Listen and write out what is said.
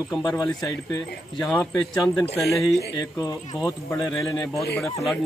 कंबर वाली साइड पे। यहाँ पे चंद दिन पहले ही एक बहुत बड़े रेले ने, बहुत बड़े फ्लड।